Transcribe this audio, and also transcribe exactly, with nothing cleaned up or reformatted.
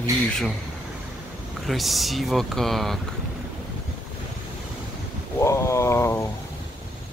Вижу. Красиво как. Вау.